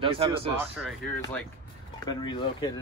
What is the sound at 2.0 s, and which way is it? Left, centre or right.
Speech, centre.